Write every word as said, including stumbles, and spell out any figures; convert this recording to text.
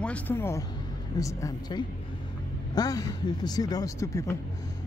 Western Wall is empty. Ah, you can see those two people.